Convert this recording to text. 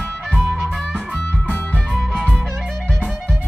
(no speech)